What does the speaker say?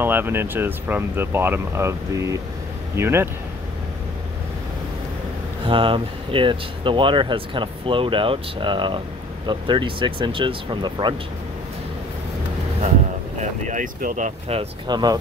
11 inches from the bottom of the unit. The water has kind of flowed out about 36 inches from the front, and the ice buildup has come out.